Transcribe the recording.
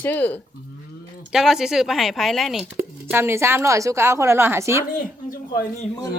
ซื้อ จักเราสิซื้อไปให้ไผแล้วนี่ซ้ำนี่300สุก็เอาคนละ150 นี่มันจุ่มคอยนี่หมื่น